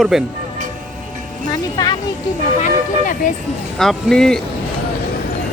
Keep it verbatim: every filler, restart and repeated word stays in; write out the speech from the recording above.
করবেন? মানে পানি কিনে, পানি কিনে বেশি। আপনি।